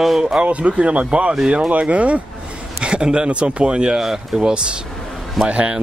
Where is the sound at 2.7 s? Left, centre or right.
Right.